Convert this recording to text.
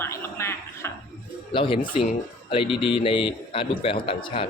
หลายมากๆค่ะ เราเห็นสิ่งอะไรดีๆใน Art Book Fair ของต่างชาติ